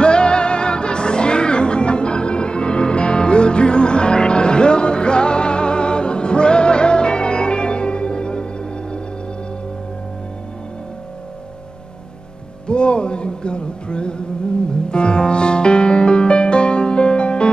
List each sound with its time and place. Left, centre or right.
0.0 s music: left
12.6 s music: left